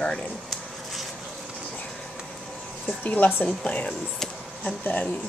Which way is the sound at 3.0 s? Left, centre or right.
Left.